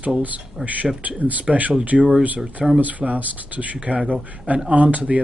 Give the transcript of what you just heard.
Are shipped in special dewars or thermos flasks to Chicago and onto the